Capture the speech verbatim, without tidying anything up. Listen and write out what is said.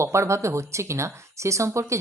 প্রপারভাবে হচ্ছে কি না সে সম্পর্কে।